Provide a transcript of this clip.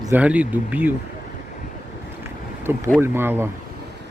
Взагалі дубів, тополь мало.